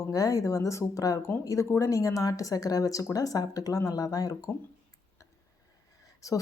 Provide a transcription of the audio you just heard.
இது வந்து சூப்பராக இருக்கும். இது கூட நீங்கள் நாட்டு சர்க்கரை வச்சு கூட சாப்பிட்டுக்கலாம், நல்லா தான் இருக்கும். ஸோ.